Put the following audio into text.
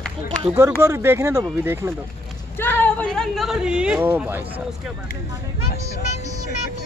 रुको रुको, देखने दो अभी, देखने दो। ओ भाई साहब।